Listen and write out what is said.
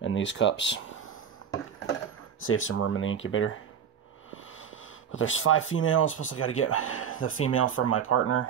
In these cups. Save some room in the incubator. But there's 5 females, plus I gotta get the female from my partner.